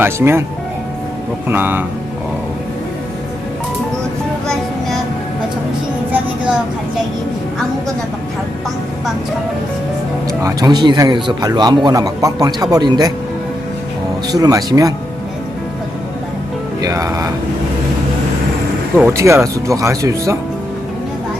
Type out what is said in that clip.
마시면? 그렇구나. 그리고 술 마시면 정신 이상해져서 갑자기 아무거나 막 다 빵빵 차버릴 수 있어요. 아, 정신 이상해져서 발로 아무거나 막 빵빵 차버린대? 술을 마시면? 네, 저도 몰라요. 이야. 그걸 어떻게 알았어? 누가 가르쳐 줬어? 아니요,